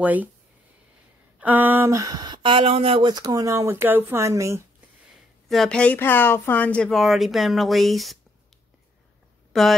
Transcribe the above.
I don't know what's going on with GoFundMe. The PayPal funds have already been released, but